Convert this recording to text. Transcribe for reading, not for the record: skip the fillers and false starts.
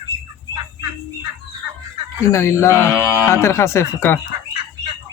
ইন্নালিল্লাহ, হাতের কাছে ফুকা।